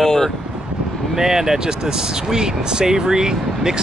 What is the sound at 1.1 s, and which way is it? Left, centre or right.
Speech, centre.